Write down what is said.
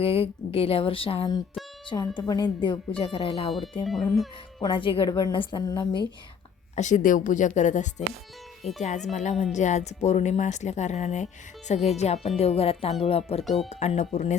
गेल्यावर शांतपणे देवपूजा करायला आवडते, म्हणून कोणाची गडबड नसताना मी अशी देवपूजा करत असते. इथे आज मला म्हणजे आज पौर्णिमा असल्याकारणाने सगळे जे आपण देवघरात तांदूळ वापरतो, अन्नपूर्णे.